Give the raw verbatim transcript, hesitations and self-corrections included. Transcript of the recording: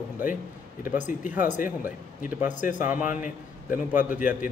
හොඳයි. ඊට පස්සේ ඉතිහාසය හොඳයි. ඊට පස්සේ සාමාන්‍ය දැනුම් පද්ධතියක් තියෙන.